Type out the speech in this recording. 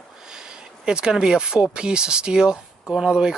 It's going to be a full piece of steel going all the way.